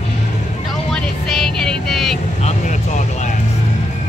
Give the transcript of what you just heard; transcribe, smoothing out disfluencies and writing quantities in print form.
No one is saying anything. I'm gonna talk last.